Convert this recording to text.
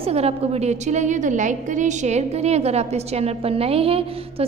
अगर आपको वीडियो अच्छी लगी हो तो लाइक करें, शेयर करें। अगर आप इस चैनल पर नए हैं तो।